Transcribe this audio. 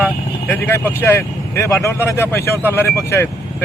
हे जे काही पक्ष आहेत, हे भांडवलदाराच्या पैशावर चालणारे पक्ष आहेत.